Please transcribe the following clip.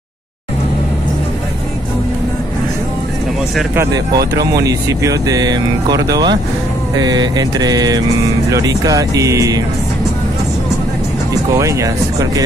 Estamos cerca de otro municipio de Córdoba, entre Lorica y Coveñas. Creo que